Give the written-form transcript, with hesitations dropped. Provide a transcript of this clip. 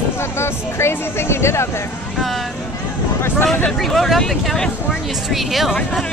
The most crazy thing you did out there? We rode up the California Street Hill.